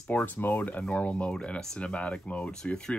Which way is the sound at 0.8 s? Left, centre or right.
Centre.